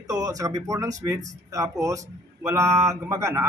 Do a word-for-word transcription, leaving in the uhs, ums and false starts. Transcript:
Ito, saka before ng switch, tapos wala gumagana.